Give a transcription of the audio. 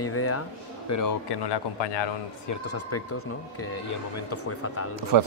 Idea, pero que no le acompañaron ciertos aspectos, ¿no? Y el momento fue fatal. Fue.